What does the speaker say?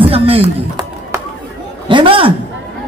Mengi. Amen.